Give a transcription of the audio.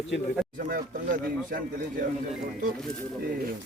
దేశవ్యాప్తంగా ఈ విషయాన్ని తెలియజేయాలని కోరుతూ.